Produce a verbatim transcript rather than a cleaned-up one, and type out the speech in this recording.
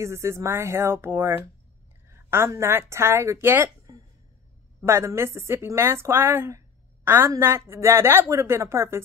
Jesus Is My Help, or I'm Not Tired Yet by the Mississippi Mass Choir. I'm not, that, that would have been a perfect